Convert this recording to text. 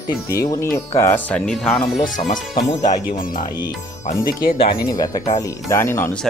దేవుని యొక్క సన్నిధానంలో సమస్తము దాగి ఉన్నాయి. అందుకే దానిని వెతకాలి, దానిని అనుసరించాలి.